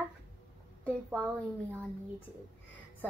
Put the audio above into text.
Been following me on YouTube. So.